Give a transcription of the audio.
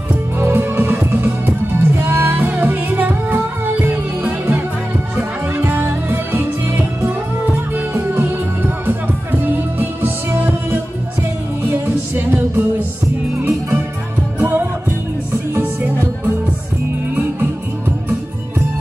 在哪里？在哪里见过你？你的笑容这样熟悉，我一时想不起。